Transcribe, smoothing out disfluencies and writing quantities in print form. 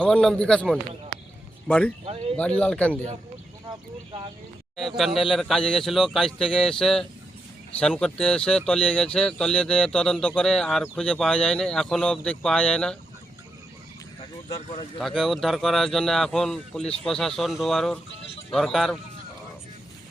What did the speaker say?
আমার নাম বিকাশ মণ্ডল। বাড়ি? বাড়ি লালকান্দিয়া। প্যান্ডেলের কাজে গেছিলো, কাজ থেকে এসে স্নান করতে এসে তলিয়ে গেছে। তলিয়ে দিয়ে তদন্ত করে আর খুঁজে পাওয়া যায়নি, এখনও অবধি পাওয়া যায় না। তাকে উদ্ধার করার জন্য এখন পুলিশ প্রশাসন ডোবারোর দরকার।